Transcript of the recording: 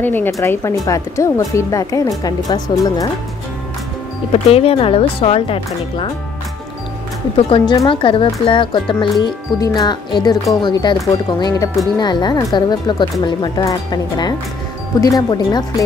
நீங்கள் ட்ரை பண்ணி பார்த்துட்டு உங்கள் ஃபீட்பேக்கை எனக்கு கண்டிப்பாக சொல்லுங்கள். இப்போ தேவையான அளவு சால்ட் ஆட் பண்ணிக்கலாம். இப்போ கொஞ்சமாக கருவேப்பிலை, கொத்தமல்லி, புதினா எது இருக்கோ உங்ககிட்ட அது போட்டுக்கோங்க. என்கிட்ட புதினா இல்லை, நான் கருவேப்பிலை கொத்தமல்லி மட்டும் ஆட் பண்ணிக்கிறேன். புதினா போட்டிங்கன்னா